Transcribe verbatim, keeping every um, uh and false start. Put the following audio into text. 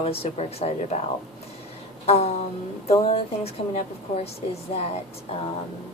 I was super excited about. Um, the only other things coming up, of course, is that um,